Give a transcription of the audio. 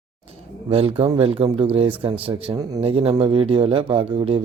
Welcome to Grace Construction. இன்றைக்கி நம்ம வீடியோவில் பார்க்கக்கூடிய